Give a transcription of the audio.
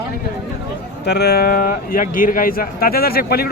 तर या गीर गाईचा तात्या जर पलीकडे.